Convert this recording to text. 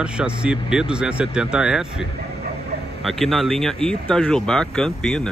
Chassi B270F, aqui na linha Itajubá-Campinas.